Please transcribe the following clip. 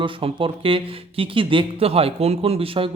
সম্পর্কে কি কি দেখতে হয়, কোন কোন বিষয়গুলো।